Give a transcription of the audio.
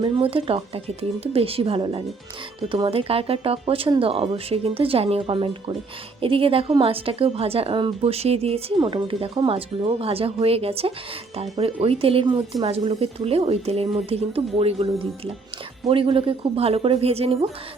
মধ্যে টকটা খেতে কিন্তু বেশি ভালো লাগে। তো তোমাদের কার কার টক পছন্দ অবশ্যই কিন্তু জানিও কমেন্ট করে। এদিকে দেখো মাছটাকেও ভাজা বসিয়ে দিয়েছি। মোটামুটি দেখো মাছগুলোও ভাজা হয়ে গেছে। তারপরে ওই তেলের মধ্যে মাছগুলোকে তুলে ওই তেলের মধ্যে কিন্তু বড়িগুলো দিয়ে দিলাম। বড়িগুলোকে খুব ভালো করে ভেজে নিব।